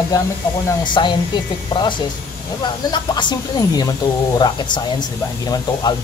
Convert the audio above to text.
Gamit ako ng scientific process, diba? Na napakasimple na, hindi naman to rocket science, di ba? Hindi naman to.